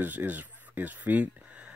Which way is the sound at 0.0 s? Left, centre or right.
Right.